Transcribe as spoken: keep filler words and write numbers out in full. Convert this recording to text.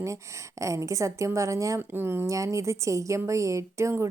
എനിക്ക് സത്യം പറഞ്ഞാൽ ഞാനിത് ചെയ്യുമ്പോൾ ഏറ്റവും കൂടുതൽ.